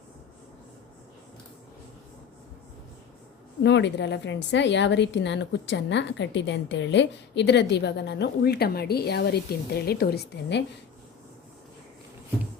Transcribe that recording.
ನೋಡಿದ್ರಲ್ಲ ಫ್ರೆಂಡ್ಸ್, ಯಾವ ರೀತಿ ನಾನು ಕುಚ್ಚನ್ನು ಕಟ್ಟಿದೆ ಅಂತೇಳಿ. ಇದರದ್ದು ಇವಾಗ ನಾನು ಉಲ್ಟ ಮಾಡಿ ಯಾವ ರೀತಿ ಅಂತೇಳಿ ತೋರಿಸ್ತೇನೆ.